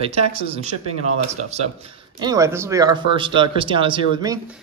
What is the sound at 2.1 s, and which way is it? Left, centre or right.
Speech, centre.